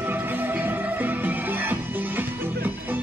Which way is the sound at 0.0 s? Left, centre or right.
Right.